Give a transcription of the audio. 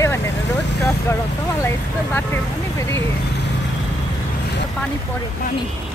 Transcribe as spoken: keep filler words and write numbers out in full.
भनेर road cross गराउँछ मलाई यस्तो बाटो पनि फेरि पानी पऱ्यो पानी।